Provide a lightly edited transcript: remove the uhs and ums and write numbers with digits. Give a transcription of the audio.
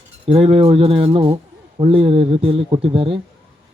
ಈ ರೈಲ್ವೆ ಯೋಜನೆಯನ್ನು ಒಳ್ಳೆಯ ರೀತಿಯಲ್ಲಿ ಕೊಟ್ಟಿದ್ದಾರೆ.